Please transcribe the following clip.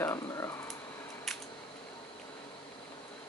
Camera.